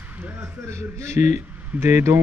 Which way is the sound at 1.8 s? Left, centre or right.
Right.